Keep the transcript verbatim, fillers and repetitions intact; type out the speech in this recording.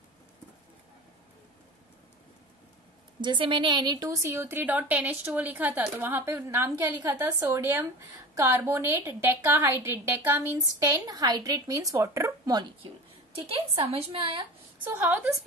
जैसे मैंने N A two C O three dot ten H two O लिखा था तो वहां पे नाम क्या लिखा था, sodium carbonate decahydrate. Deca means ten, hydrate means water molecule. ठीक है, समझ में आया? So how this